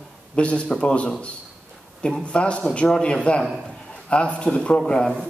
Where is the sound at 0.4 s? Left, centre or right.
Left.